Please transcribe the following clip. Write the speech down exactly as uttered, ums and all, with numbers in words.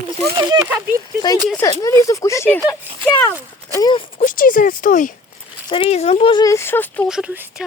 Поможи, Хабіб, Та йди, залізу в кущі. Ти тут стяв. Я в кущі зараз, стой. Залізу, ну боже, що з того, що тут стяг?